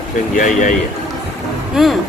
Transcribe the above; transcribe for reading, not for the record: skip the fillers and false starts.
เป็นใหญ่ๆ